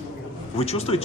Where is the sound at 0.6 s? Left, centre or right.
Centre.